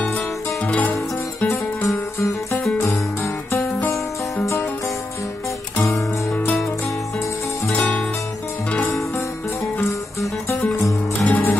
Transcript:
(no speech)